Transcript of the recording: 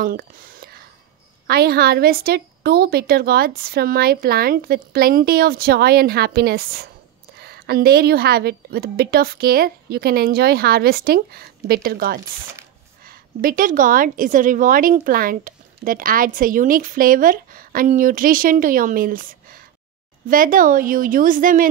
I harvested 2 bitter gourds from my plant with plenty of joy and happiness. And there you have it. With a bit of care, you can enjoy harvesting bitter gourds. Bitter gourd is a rewarding plant that adds a unique flavor and nutrition to your meals. Whether you use them in